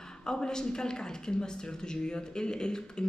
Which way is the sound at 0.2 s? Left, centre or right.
Centre.